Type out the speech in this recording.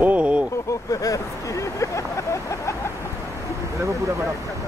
ओहो देखो पूरा बर्फ।